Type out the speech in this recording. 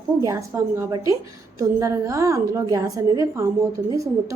Gas form కాబట్టి తొందరగా అందులో గ్యాస్ అనేది ఫామ్ అవుతుంది. సో మొత్తం.